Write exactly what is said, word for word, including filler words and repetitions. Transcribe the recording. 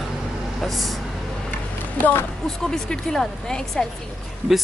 बस। उसको बिस्किट खिला देते हैं, एक सेल्फी।